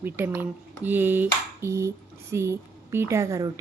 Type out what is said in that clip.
Vitamin A, E, C, beta carotene.